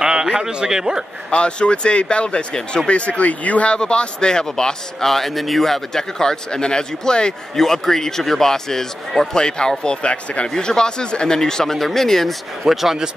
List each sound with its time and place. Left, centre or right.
0.0 s a man's voice: centre
1.3 s a man's voice: left
2.9 s speech: left
3.7 s a man's voice: left
7.5 s speech: centre
9.3 s a man's voice: left
12.7 s speech: centre